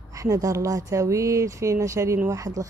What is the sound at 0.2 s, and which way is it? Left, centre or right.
A woman's voice, centre.